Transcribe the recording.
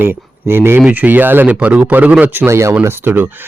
నేనేమి చెయ్యాలని పరుగు పరుగునొచ్చిన యవనస్తుడు.